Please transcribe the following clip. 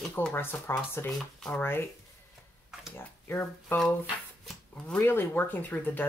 Equal reciprocity, all right? Yeah, you're both really working through the